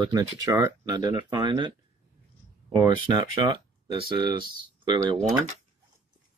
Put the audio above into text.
Looking at your chart and identifying it, or snapshot. This is clearly a 1.